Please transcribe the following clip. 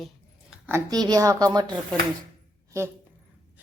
आणि ते बी हा का मटर पनीर हे.